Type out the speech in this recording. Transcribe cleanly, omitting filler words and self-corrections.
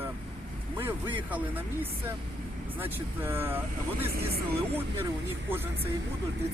Ми виїхали на місце, значить, вони здійснили обміри, у них кожен цей модуль.